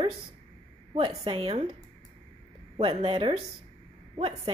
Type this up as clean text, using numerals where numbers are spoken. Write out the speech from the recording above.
What sound? What letters? What sound?